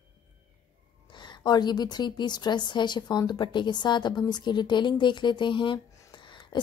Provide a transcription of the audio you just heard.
और ये भी 3 पीस ड्रेस है शिफॉन दुपट्टे के साथ। अब हम इसकी डिटेलिंग देख लेते हैं।